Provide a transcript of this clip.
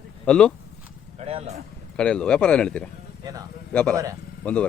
ಅಲ್ಲೂ ಕಡೆಯಲ್ಲು. ವ್ಯಾಪಾರ ಏನು ಹೇಳ್ತೀರಾ? ವ್ಯಾಪಾರ 1.5.